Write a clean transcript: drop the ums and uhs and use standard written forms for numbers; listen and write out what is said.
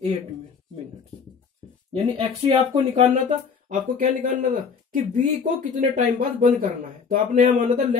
8 minutes। यानी XC आपको निकालना था, आपको क्या निकालना था कि B को कितने टाइम बाद बंद करना है। तो आपने यहां माना था।